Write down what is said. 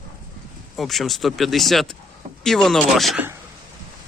В общем, 150, і воно ваше.